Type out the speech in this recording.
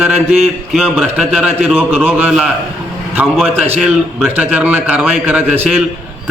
अधिकाऱ्यांची किंवा भ्रष्टाचाराचे रोगला थांबवायचं असेल, भ्रष्टाचारांना कारवाई करायची असेल.